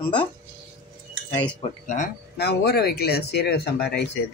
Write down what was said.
நம்ம ரைஸ் போட்டுக்கலாம். நான் ஊற வைக்கல சீரக சம்பா ரைஸ்.